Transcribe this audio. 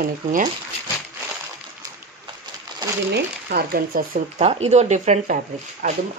பண்ணிக்கோங்க. இதுவுமே organza silk தான். இது ஒரு டிஃப்ரெண்ட் ஃபேப்ரிக். அது.